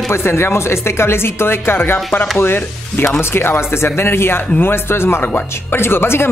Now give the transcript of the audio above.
Pues tendríamos este cablecito de carga para poder, digamos que abastecer de energía nuestro smartwatch. Bueno chicos, básicamente